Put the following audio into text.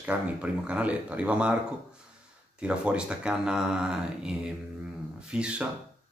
Pescarmi il primo canaletto. Arriva Marco, tira fuori sta canna fissa.